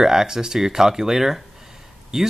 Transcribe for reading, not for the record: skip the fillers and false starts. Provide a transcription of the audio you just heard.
Access to your calculator. Use